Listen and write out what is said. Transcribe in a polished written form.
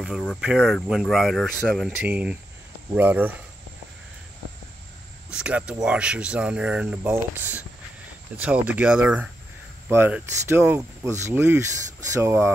A repaired Windrider 17 rudder. It's got the washers on there and the bolts. It's held together, but it still was loose, so